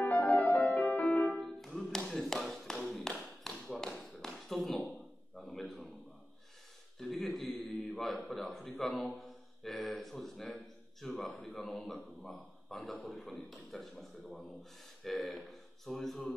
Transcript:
ずっと1、2、3、4ってこういうふうに続くわけですけども、一つのメトロノムが。で、リゲティはやっぱりアフリカの、そうですね、中部アフリカの音楽、まあ、バンダポリフォニーって言ったりしますけど、そういう